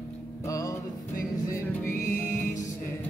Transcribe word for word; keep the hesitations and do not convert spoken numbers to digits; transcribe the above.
All the things that we said.